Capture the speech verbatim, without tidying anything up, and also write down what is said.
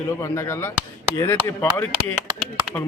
లోపు అందగల్లా ఏదైతే పార్క్కి ఒక.